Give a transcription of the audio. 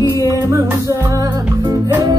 Iemanjá.